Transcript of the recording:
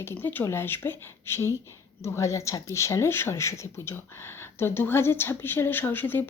কিন্তু চলে আসবে সেই 2026 সালের সরস্বতী পুজো। তো 2026 সালের সরস্বতী।